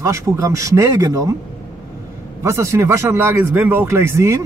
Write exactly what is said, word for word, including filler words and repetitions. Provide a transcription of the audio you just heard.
Waschprogramm schnell genommen. Was das für eine Waschanlage ist, werden wir auch gleich sehen.